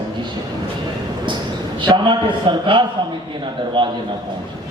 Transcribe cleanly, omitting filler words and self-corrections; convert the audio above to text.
સમજી શકીએ છીએ. શા માટે સરકાર સામે તેના દરવાજે ન પહોંચે?